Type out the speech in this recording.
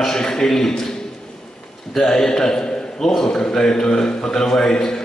Наших элит. Да, это плохо, когда это подрывает.